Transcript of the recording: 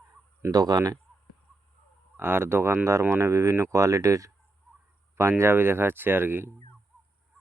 দোকানে। আর দোকানদার মানে বিভিন্ন কোয়ালিটির পাঞ্জাবি দেখাচ্ছে আর কি।